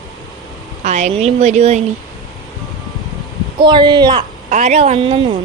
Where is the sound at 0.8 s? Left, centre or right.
Right.